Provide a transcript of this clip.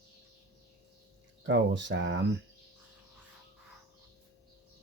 93